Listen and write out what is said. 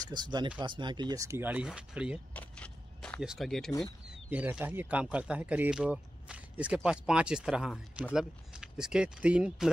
इसके सुदानी के पास में आके ये इसकी गाड़ी है खड़ी है, ये उसका गेट में ये रहता है, ये काम करता है। करीब इसके पास 5 इस तरह हैं, मतलब इसके 3।